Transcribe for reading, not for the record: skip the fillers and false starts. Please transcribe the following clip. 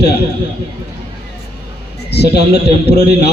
সেটা আমরা টেম্পোরারি না।